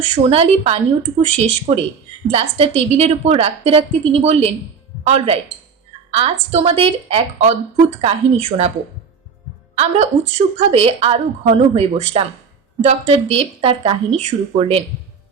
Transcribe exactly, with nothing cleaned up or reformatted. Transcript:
সোনালি পানীয়টুকু শেষ করে গ্লাসটা টেবিলের উপর রাখতে রাখতে তিনি বললেন, অলরাইট, আজ তোমাদের এক অদ্ভুত কাহিনী শোনাবো। আমরা উৎসুকভাবে আরও ঘন হয়ে বসলাম। ডক্টর দেব তার কাহিনী শুরু করলেন।